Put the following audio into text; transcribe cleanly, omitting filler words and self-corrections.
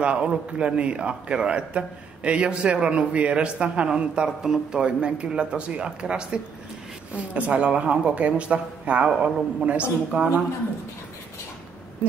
On ollut kyllä niin ahkera, että ei ole seurannut vierestä. Hän on tarttunut toimeen kyllä tosi ahkerasti. Ja Sailallahan on kokemusta. Hän on ollut monessa mukana.